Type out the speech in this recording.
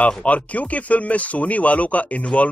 हो। और क्योंकि फिल्म में सोनी वालों का इन्वॉल्व।